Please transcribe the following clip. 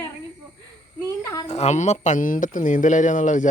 അമ്മ പണ്ടത്തെ നീന്തലേരിയാന്നുള്ള വിചാരം.